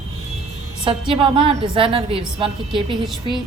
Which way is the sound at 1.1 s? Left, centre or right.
Centre.